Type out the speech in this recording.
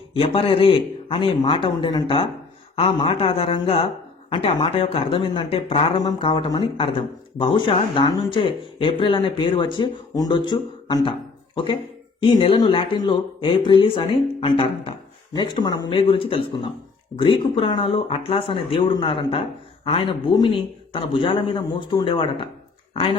ఎపరెరే అనే మాట ఉండేనంట. ఆ మాట ఆధారంగా, అంటే ఆ మాట యొక్క అర్థం ఏంటంటే ప్రారంభం కావటం అని అర్థం. బహుశా దాని నుంచే ఏప్రిల్ అనే పేరు వచ్చి ఉండొచ్చు అంట. ఓకే, ఈ నెలను లాటిన్లో ఏప్రిలిస్ అని అంటారంట. నెక్స్ట్ మనము మే గురించి తెలుసుకుందాం. గ్రీకు పురాణాల్లో అట్లాస్ అనే దేవుడున్నారంట. ఆయన భూమిని తన భుజాల మీద మోస్తూ ఉండేవాడట. ఆయన